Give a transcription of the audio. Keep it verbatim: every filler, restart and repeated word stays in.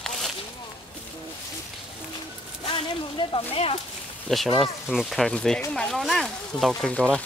Giờ sẽ nó một khẩn gì đâu cần có đó.